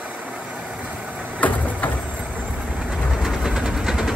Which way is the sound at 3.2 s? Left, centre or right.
Centre.